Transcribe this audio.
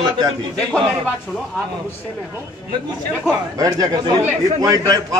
देखो मेरी बात सुनो, आप गुस्से में हो। मैं गुस्से में देखो बैठ जा, ये पॉइंट।